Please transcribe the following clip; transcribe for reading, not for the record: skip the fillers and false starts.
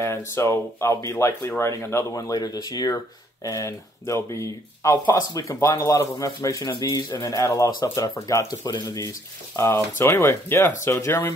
And so I'll be likely writing another one later this year, and I'll possibly combine a lot of information in these and then add a lot of stuff that I forgot to put into these. So anyway, yeah, so Jeremy